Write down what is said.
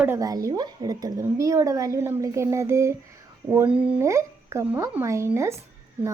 வேல்யூவை எடுத்து எழுதணும். பியோட வேல்யூ நம்மளுக்கு என்னது? 1 கமா மைனஸ்.